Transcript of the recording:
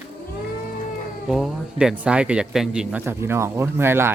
โอ้ย แดนชายก็อยากแต่งหญิงเนาะจ้ะพี่น้อง โอ้ย เมื่อยหลาย